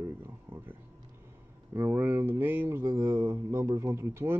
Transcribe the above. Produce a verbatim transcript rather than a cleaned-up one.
There we go. Okay. And I'm running the names, then the numbers one through twenty.